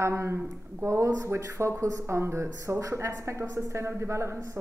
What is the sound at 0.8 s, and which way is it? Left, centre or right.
Speech, right.